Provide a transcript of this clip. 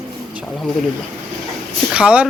আচ্ছা, আলহামদুলিল্লাহ। খালার।